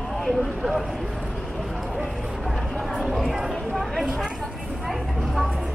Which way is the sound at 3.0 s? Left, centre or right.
Centre.